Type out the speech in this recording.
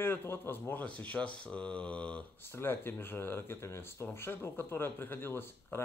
Вот возможность сейчас стрелять теми же ракетами Storm Shadow, которые приходилось раньше.